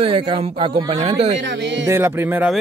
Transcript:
De acompañamiento de la primera vez.